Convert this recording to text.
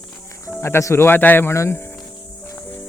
आता सुरुवात आहे म्हणून.